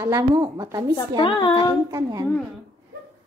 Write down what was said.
Alam mo, matamis yan. Kakain ka niyan.